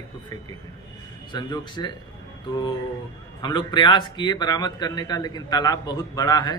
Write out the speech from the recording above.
को फेंके हैं संजोग से। तो हम लोग प्रयास किए बरामद करने का, लेकिन तालाब बहुत बड़ा है।